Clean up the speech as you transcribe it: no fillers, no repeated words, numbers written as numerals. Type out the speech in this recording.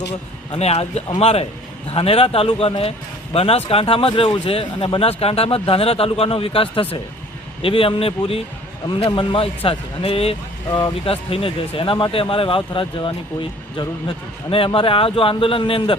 બરોબર. અને આજ અમારે ધાનેરા તાલુકાને બનાસકાંઠામાં જ રહેવું છે અને બનાસકાંઠામાં જ ધાનેરા તાલુકાનો વિકાસ થશે એવી અમને પૂરી અમને મનમાં ઈચ્છા છે અને એ વિકાસ થઈને જ રહેશે. એના માટે અમારે વાવ થરાદ જવાની કોઈ જરૂર નથી. અને અમારે આ જો આંદોલનની અંદર.